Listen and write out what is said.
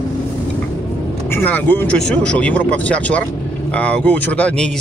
Анан көбүнчөсү ошол Европа ыктыярчылар көп учурда негизи.